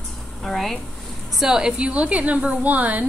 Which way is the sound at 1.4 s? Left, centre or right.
Centre.